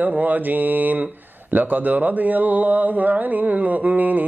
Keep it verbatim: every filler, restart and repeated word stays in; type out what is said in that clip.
الرجيم. لقد رضي الله عن المؤمنين.